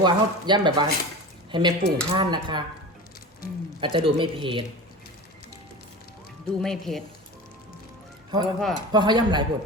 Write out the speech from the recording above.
ว่าเขาย่ำแบบว่า ให้แม่ปุ่งท่านนะคะ อาจจะดูไม่เผ็ด ดูไม่เผ็ด เพราะ เพราะพ่อ เพราะเขาย่ำหลายบท